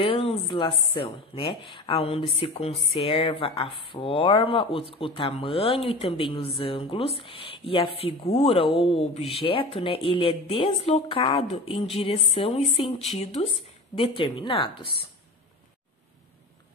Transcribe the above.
Translação, né? Aonde se conserva a forma, o tamanho e também os ângulos, e a figura ou o objeto, né? Ele é deslocado em direção e sentidos determinados.